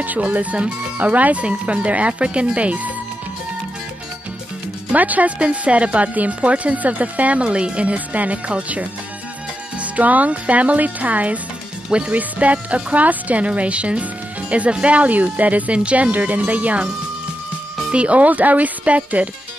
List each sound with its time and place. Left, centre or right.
0.0 s speech: right
4.9 s speech: right
9.9 s speech: right
17.9 s speech: right